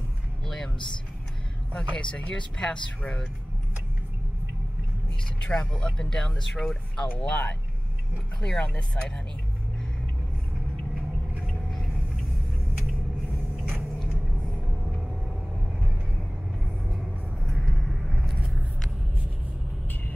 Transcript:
Limbs. Okay, so here's Pass Road. We used to travel up and down this road a lot. Clear on this side, honey.